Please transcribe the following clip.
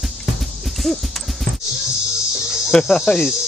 He's